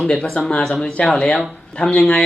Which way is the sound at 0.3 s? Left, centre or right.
Centre.